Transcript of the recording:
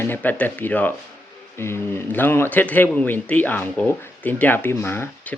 နဲ့ပတ်သက်ပြီးတော့ လုံးထဲထဲဝင်ဝင်သိအောင်ကိုတင်ပြပေးမှာဖြစ်။